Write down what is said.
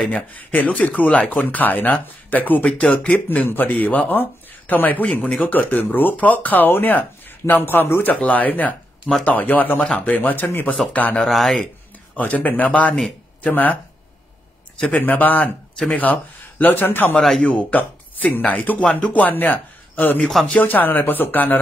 เนี่ยเห็นลูกศิษย์ครูหลายคนขายนะ แต่ครูไปเจอคลิปหนึ่งพอดีว่าอ๋อทำไมผู้หญิงคนนี้ก็เกิดตื่นรู้ เพราะเขาเนี่ยนำความรู้จากไลฟ์เนี่ยมาต่อยอดแล้วมาถามตัวเองว่าฉันมีประสบการณ์อะไรเออฉันเป็นแม่บ้านนี่ใช่ไหม ฉันเป็นแม่บ้านใช่ไหมครับ แล้วฉันทำอะไรอยู่กับสิ่งไหนทุกวันทุกวันเนี่ยเออมีความเชี่ยวชาญอะไรประสบการณ์อะไร